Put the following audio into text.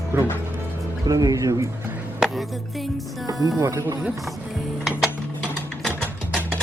그러면 이제 여기 응고가 되거든요.